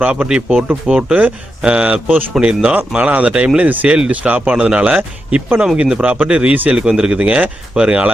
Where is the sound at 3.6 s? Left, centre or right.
Right.